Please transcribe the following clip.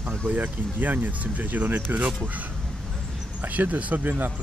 Albo jak Indianiec, z tym, że zielony pióropusz. A siedzę sobie na